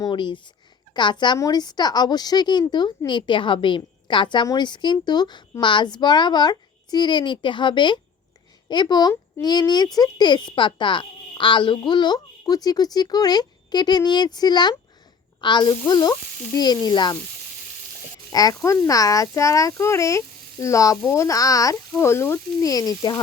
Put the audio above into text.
কাঁচামরিচটা অবশ্যই কিন্তু নিতে হবে। কাঁচামরিচ কিন্তু মাঝ বরাবর চিড়ে নিতে হবে। এবং নিয়ে নিয়েছি তেজপাতা। আলুগুলো কুচি কুচি করে কেটে নিয়েছিলাম, আলুগুলো দিয়ে নিলাম। এখন নাড়াচাড়া করে লবণ আর হলুদ নিয়ে নিতে হবে।